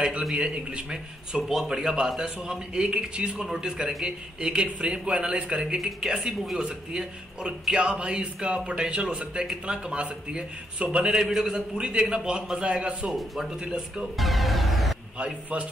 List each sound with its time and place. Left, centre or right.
0.3 s a man's voice: right
5.8 s speech: centre; by 11.1 s right
11.1 s a man's voice: centre
14.1 s music: centre